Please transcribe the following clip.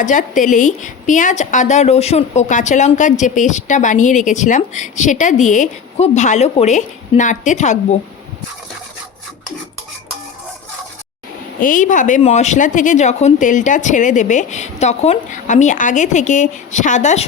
ভাজার তেলেই পেঁয়াজ, আদা, রসুন ও কাঁচা লঙ্কার যে পেস্টটা বানিয়ে রেখেছিলাম সেটা দিয়ে খুব ভালো করে নাড়তে থাকবো। এইভাবে মশলা থেকে যখন তেলটা ছেড়ে দেবে তখন আমি আগে থেকে সাদা।